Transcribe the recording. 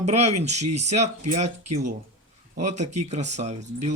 Набрав він 65 кіло. Отакий красавець.